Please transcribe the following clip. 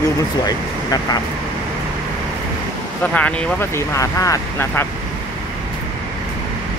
วิวมันสวยนะครับ สถานีวัดพระศรีมหาธาตุนะครับ